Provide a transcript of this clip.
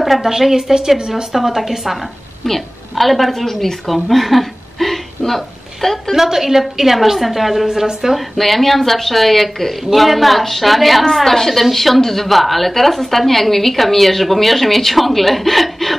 Prawda, że jesteście wzrostowo takie same? Nie, ale bardzo już blisko. No, No to ile masz centymetrów wzrostu? No ja miałam zawsze, jak byłam młodsza, miałam 172, ale teraz ostatnio jak mi Wika mierzy, bo mierzy mnie ciągle.